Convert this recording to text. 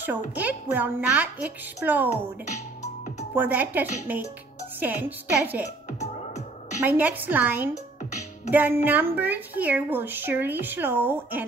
So it will not explode. Well, that doesn't make sense, does it? My next line, the numbers here will surely slow and